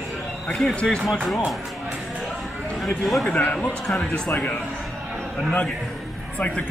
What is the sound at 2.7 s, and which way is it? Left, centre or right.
Speech, centre.